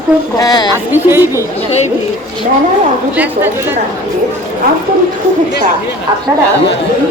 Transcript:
হ্যাঁ, সেই ভিড়। মেলায় আগত দর্শনার্থীদের আন্তরিক শুভেচ্ছা। আপনারা।